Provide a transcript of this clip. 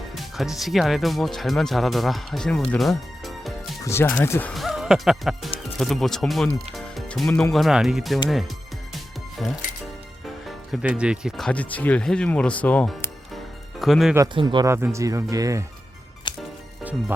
가지치기 안 해도 뭐 잘만 자라더라 하시는 분들은 굳이 안 해도 저도 뭐 전문 농가는 아니기 때문에, 예? 근데 이제 이렇게 가지치기를 해줌으로써 그늘 같은 거라든지 이런 게 좀.